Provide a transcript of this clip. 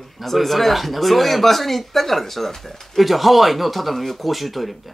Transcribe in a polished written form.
それそういう場所に行ったからでしょ、だって。え、じゃあハワイのただの公衆トイレみたいな。